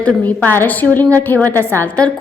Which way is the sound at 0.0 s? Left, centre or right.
Centre.